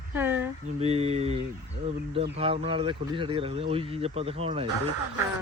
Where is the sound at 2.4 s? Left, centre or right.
Centre.